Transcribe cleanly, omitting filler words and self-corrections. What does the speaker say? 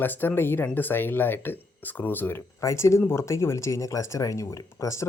ക്ലസ്റ്ററിൻ്റെ ഈ രണ്ട് സൈഡിലായിട്ട് സ്ക്രൂസ് വരും. റൈറ്റ് സൈഡിൽ നിന്ന് പുറത്തേക്ക് വലിച്ചു കഴിഞ്ഞാൽ ക്ലസ്റ്റർ അഴിഞ്ഞു പോരും. ക്ലസ്റ്റർ